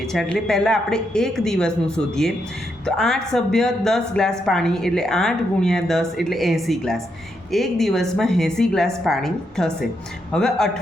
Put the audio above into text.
છે. એટલે પહેલાં આપણે એક દિવસનું શોધીએ તો 8 સભ્ય, 10 ગ્લાસ પાણી, એટલે 8 ગુણ્યા 10 એટલે 80 ગ્લાસ. એક દિવસમાં 80 ગ્લાસ પાણી થશે. હવે.